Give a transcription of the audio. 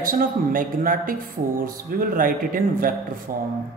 Action of magnetic force, we will write it in vector form.